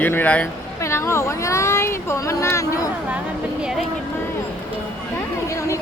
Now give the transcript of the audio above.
ยืนไม่ได้ ไปนั่งรอกันก็ได้เพราะว่ามันนานอยู่ ร้านมันเดียวได้กินไหม ได้กินตรงนี้.